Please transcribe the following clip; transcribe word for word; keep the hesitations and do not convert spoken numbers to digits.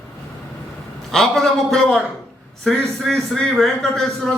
ఆపద మొక్కులవాడు శ్రీ శ్రీ శ్రీ వెంకటేశ్వర.